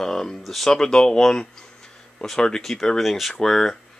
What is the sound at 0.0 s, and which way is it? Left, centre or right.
Speech, centre.